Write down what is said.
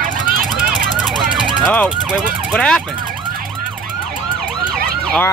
Oh, wait, what happened? All right.